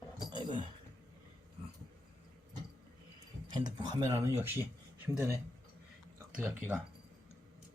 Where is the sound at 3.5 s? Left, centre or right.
Centre.